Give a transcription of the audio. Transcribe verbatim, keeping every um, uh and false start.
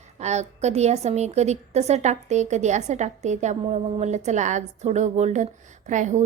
कधी असं मी कधी तसं टाकते, कधी असं टाकते. त्यामुळं मग म्हणलं चला आज थोडं गोल्डन फ्राय होऊ.